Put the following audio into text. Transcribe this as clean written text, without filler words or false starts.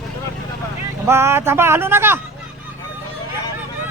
थांबा थांबा, हलू नका.